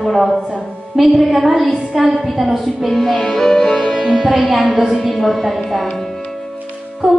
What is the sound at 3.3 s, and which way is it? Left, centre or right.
Music, centre.